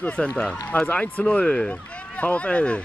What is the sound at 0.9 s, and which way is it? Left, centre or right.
Speech, centre.